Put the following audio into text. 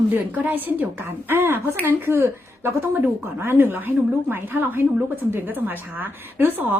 เดือนก็ได้เช่นเดียวกันเพราะฉะนั้นคือเราก็ต้องมาดูก่อนว่า 1 เราให้นมลูกไหม ถ้าเราให้นมลูกประจำเดือนก็จะมาช้า หรือ